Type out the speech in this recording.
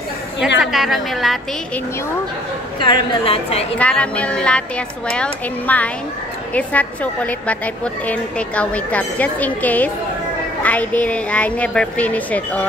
That's a caramel latte. In you? Caramel latte. In Caramel latte as well. In mine, it's hot chocolate, but I put in takeaway cup just in case I never finish it all.